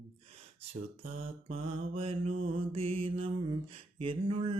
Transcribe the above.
ശുദ്ധാത്മാവനുദീനം എന്നുൾ.